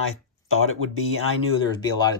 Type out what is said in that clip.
I thought it would be. And I knew there would be a lot of